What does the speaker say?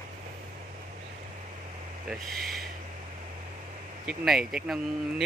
Chiếc này chắc nó.